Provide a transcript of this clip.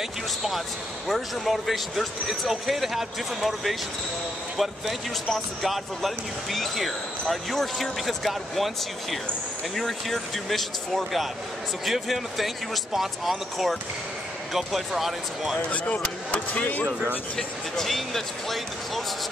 Thank you response. Where's your motivation? It's okay to have different motivations, but thank you response to God for letting you be here. All right, you are here because God wants you here, and you are here to do missions for God. So give him a thank you response on the court. Go play for audience of one. Let's go. The team that's played the closest.